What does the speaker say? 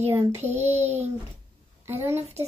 You in pink. I don't know if this.